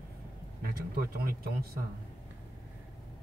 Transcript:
Neeg tseem tuaj coob li coob xwb.